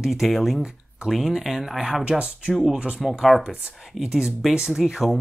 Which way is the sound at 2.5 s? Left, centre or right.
Centre.